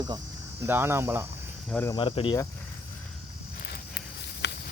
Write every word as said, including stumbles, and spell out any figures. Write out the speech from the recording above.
இருக்கும் இந்த ஆனாம்பழம். பாருங்க மரத்தடியை.